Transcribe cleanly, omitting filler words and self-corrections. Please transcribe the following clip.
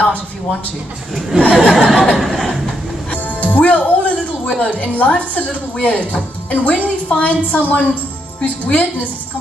Out if you want to. We are all a little weird, and life's a little weird. And when we find someone whose weirdness is